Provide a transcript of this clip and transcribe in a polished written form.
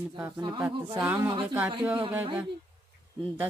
अपने पास शाम हो गए, काफ़ी हो गए। 10।